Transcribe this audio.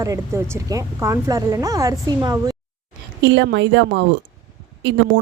எடுத்து வச்சுருக்கேன். கார்ன்ஃப்ளவர் இல்லைன்னா அரிசி மாவு இல்லை மைதா மாவு, இந்த மூணு.